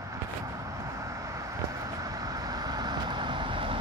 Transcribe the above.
(no speech)